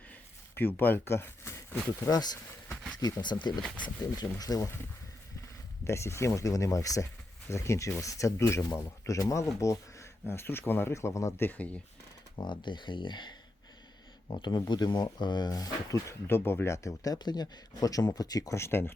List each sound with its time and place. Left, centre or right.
0.5 s speech: left
2.0 s speech: left
3.8 s speech: left
5.8 s speech: left
7.4 s speech: left
10.9 s speech: left
11.4 s speech: left
12.4 s speech: left
14.7 s speech: left
16.0 s speech: left
17.2 s speech: left
18.5 s speech: left